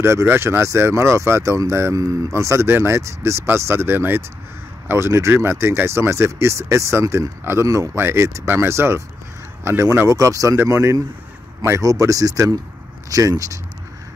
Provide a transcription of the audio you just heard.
There'll be reaction. As a matter of fact, on Saturday night, this past Saturday night, I was in a dream. I think I saw myself eat something. I don't know why I ate by myself. And then when I woke up Sunday morning, my whole body system changed.